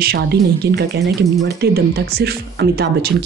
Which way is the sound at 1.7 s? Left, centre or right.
Right.